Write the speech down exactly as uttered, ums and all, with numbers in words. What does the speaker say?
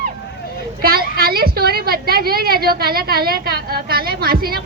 કાલ કાલે સ્ટોરી બધા જોઈ લેજો. કાલે કાલે કાલે માસીને.